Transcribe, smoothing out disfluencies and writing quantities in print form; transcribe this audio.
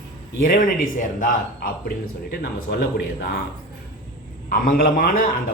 இறைவனடி சேர்ந்தார் அப்படின்னு சொல்லிட்டு நம்ம சொல்லக்கூடியதுதான் அமங்கலமான அந்த.